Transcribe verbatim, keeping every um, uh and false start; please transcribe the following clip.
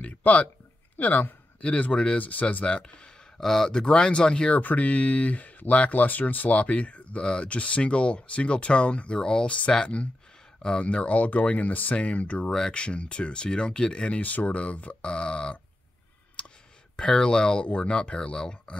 But, you know, it is what it is. It says that. Uh, the grinds on here are pretty lackluster and sloppy. Uh, just single, single tone. They're all satin. Um, they're all going in the same direction too. So you don't get any sort of uh, parallel or not parallel.